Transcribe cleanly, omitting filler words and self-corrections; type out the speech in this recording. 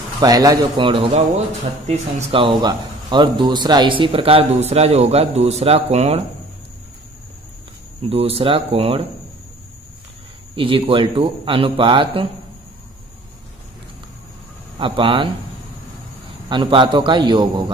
पहला जो कोण होगा वो 36 अंश का होगा। और दूसरा इसी प्रकार दूसरा जो होगा, दूसरा कोण is equal to अनुपात अपान अनुपातों का योग होगा।